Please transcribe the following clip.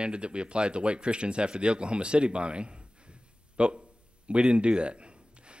That we applied to white Christians after the Oklahoma City bombing, but we didn't do that.